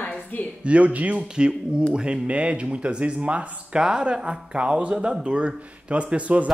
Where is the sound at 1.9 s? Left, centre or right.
Right.